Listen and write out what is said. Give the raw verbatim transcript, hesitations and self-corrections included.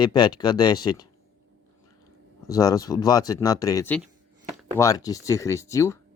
п'ять К десять. Зараз двадцять на тридцять. Вартість цих різців.